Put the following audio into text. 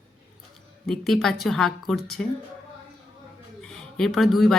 দেখতেই পাচ্ছ হাগ করছে। এরপর দুই।